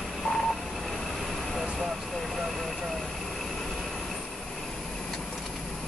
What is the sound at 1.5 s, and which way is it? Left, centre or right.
Vehicle, centre.